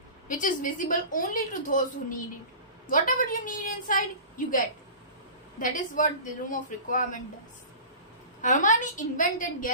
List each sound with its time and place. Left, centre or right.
0.3 s a woman's voice: left
5.6 s a woman's voice: left
8.4 s a woman's voice: left